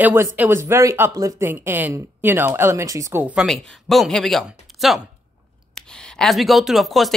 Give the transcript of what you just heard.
It was very uplifting in, you know, elementary school for me. Boom, here we go. So as we go through, of course,